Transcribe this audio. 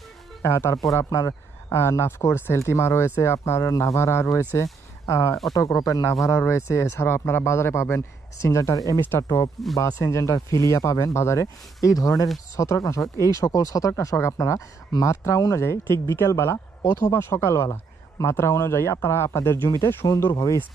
তারপর আপনার নাফকোর সেলটিমা রয়েছে, আপনার নাভারা রয়েছে, অটোক্রপের নাভারা রয়েছে। এছাড়াও আপনারা বাজারে পাবেন সিনজেন্টার এমিস্টার টপ বা সিনজেন্টার ফিলিয়া পাবেন বাজারে। এই ধরনের ছত্রাকনাশক, এই সকল ছত্রাকনাশক আপনারা মাত্রা অনুযায়ী ঠিক বিকেলবেলা অথবা সকালবেলা মাত্রা অনুযায়ী আপনারা আপনাদের জমিতে সুন্দরভাবে